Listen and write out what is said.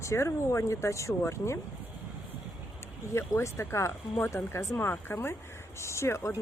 Червоні та чорні. Є ось така мотанка з маками. Ще одна.